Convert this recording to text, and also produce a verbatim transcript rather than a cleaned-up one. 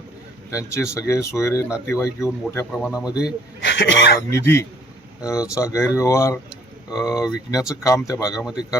त्यांचे सगळे सोयरे नातेवाईक येऊन मोठ्या प्रमाणामध्ये अ, निधी अ, चा गैरव्यवहार अ, विकण्याचं काम त्या भागामध्ये करतात.